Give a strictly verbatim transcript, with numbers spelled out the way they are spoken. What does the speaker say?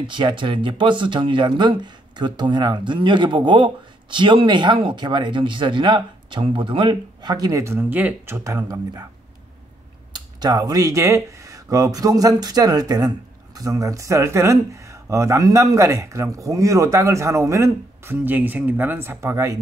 지하철, 이제 버스 정류장 등 교통 현황을 눈여겨보고 지역 내 향후 개발 예정 시설이나 정보 등을 확인해 두는 게 좋다는 겁니다. 자, 우리 이제 그 부동산 투자를 할 때는 부동산 투자를 할 때는 어, 남남 간에 그런 공유로 땅을 사놓으면은 분쟁이 생긴다는 삽화가 있는.